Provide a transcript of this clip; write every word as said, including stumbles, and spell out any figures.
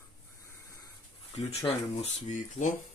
Включаємо світло.